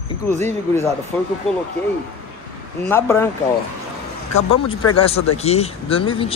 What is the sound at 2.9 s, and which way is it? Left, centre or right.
Speech, centre.